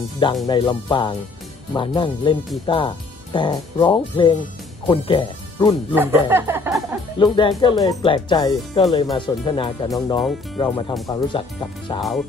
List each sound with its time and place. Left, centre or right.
0.5 s speech: centre
5.9 s music: centre
7.2 s speech: centre
9.8 s music: centre
10.6 s speech: centre